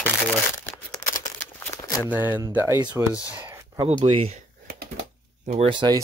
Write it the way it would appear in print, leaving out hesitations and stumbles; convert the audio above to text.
for. And then the ice was probably the worst ice.